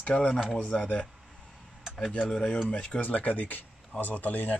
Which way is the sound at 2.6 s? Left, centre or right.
Left.